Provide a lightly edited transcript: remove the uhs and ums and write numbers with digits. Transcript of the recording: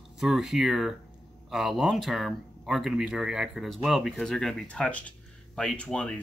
through here long term aren't going to be very accurate as well, because they're going to be touched by each one of these.